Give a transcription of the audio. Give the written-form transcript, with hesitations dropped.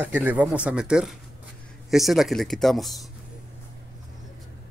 Que le vamos a meter, esta es la que le quitamos.